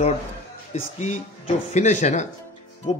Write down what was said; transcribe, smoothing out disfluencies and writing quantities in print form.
और इसकी जो फिनिश है ना वो।